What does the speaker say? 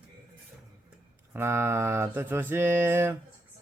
하나, 둘, 조심.